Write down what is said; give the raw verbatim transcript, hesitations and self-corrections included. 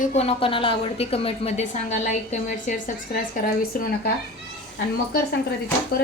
कोणाकोणाला आवडते कमेंटमध्ये सांगा. Like, comment, share, subscribe करा विसरू नका. आणि मकर संक्रांतीच्या परत.